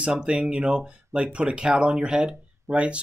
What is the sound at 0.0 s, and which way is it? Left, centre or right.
Speech, right.